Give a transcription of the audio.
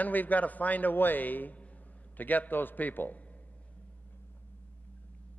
We've got to find a way to get those people.